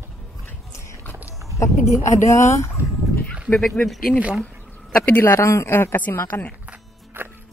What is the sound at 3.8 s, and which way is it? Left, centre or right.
Speech, left.